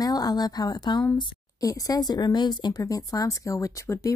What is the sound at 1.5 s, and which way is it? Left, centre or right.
A woman's voice, left.